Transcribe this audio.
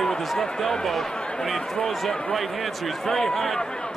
With his left elbow when he throws that right hand, so he's very hard.